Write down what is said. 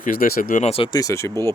Якісь 10-12 тисяч і було.